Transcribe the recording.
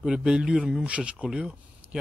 Böyle belliyorum, yumuşacık oluyor.